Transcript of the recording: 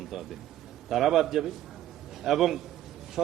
তারা বাদ যাবে এবং।